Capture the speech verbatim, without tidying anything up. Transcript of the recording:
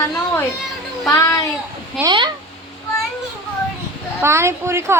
ન હોય પાણી. હે, પાણીપુરી ખા.